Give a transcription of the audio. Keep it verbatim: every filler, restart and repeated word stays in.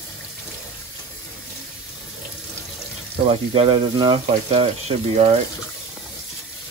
Feel like you got it enough like that. Should be all right.